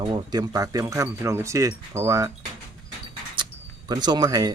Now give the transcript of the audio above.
เอาเต็มปากเต็มคำพี่น้อง FC เพราะว่า เพิ่นส่งมาให้